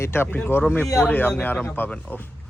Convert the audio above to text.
এটা আপনি গরমে পরে আপনি আরাম পাবেন। ওফ।